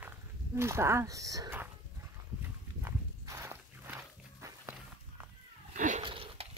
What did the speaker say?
Ang taas.